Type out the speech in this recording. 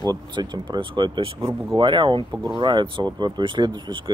Вот с этим происходит. То есть, грубо говоря, он погружается вот в эту исследовательскую.